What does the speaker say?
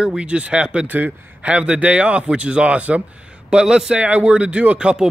We just happen to have the day off, which is awesome. But let's say I were to do a couple